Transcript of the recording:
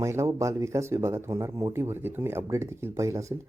महिला व बाल विकास विभागात होणार मोठी भरती. तुम्ही अपडेट देखील पाहिलं असेल.